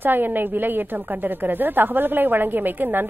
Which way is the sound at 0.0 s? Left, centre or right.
Right.